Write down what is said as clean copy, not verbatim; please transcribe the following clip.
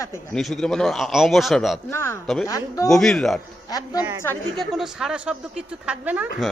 নিশুতির মধ্যে অমাবস্যার রাত, না, তবে গভীর রাত, একদম চারিদিকে কোনো সাড়া শব্দ কিছু থাকবে না।